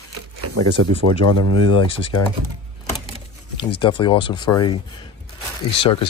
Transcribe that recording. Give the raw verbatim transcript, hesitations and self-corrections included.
Like I said before, Jonathan really likes this guy. He's definitely awesome for a, a circus.